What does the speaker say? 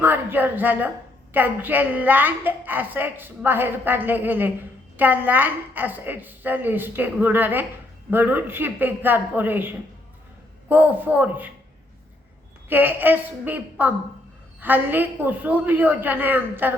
Merger झालं, त्यांचे land assets बाहेर काढले गेले, त्या लँड ॲसेट्सचं लिस्टिंग होणार आहे, म्हणून shipping corporation. Coforge, KSB pump हल्ली कुसुम योजनेअंतर्गत.